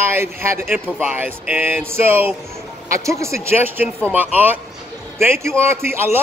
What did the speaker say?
I had to improvise. And so I took a suggestion from my aunt. Thank you, Auntie. I love